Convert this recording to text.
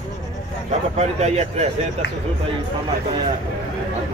Cada parede aí é 300, essas outras aí pra matar.